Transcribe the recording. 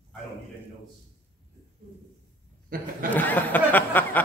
I don't need any notes.